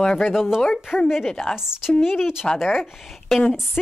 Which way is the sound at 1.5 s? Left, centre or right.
Centre.